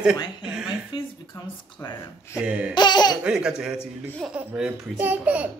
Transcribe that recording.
My hair, my face becomes clear. Yeah. When you cut your hair, you look very pretty.